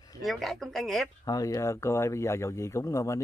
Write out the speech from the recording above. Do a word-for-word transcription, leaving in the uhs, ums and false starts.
Nhiều cái cũng tội nghiệp. Thôi cô ơi, bây giờ dầu gì cũng.